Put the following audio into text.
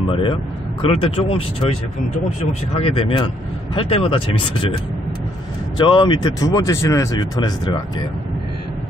말이에요. 그럴 때 조금씩 저희 제품 조금씩 조금씩 하게 되면 할 때마다 재밌어져요. 저 밑에 두 번째 신호에서 유턴해서 들어갈게요.